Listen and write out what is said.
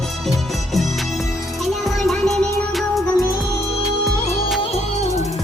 એલા વાંઢાને મેળો બહુ ગમે.